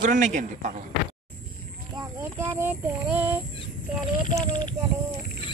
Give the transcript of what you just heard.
নাই কেন রে পাগলা? tere tere tere tere tere tere.